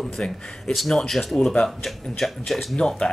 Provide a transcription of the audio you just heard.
Thing. It's not just all about Jack and Jack and Jack. It's not that.